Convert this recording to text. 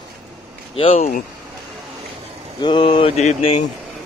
Yo! Good evening.